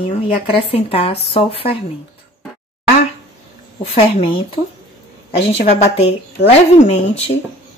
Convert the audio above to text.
E acrescentar só o fermento. O fermento, a gente vai bater levemente.